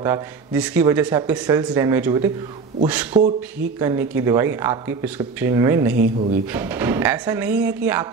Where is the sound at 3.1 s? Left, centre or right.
Right.